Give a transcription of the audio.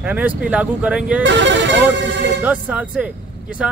MSP लागू करेंगे और पिछले 10 साल से किसान।